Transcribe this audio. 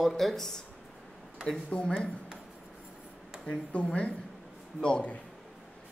X into में log a।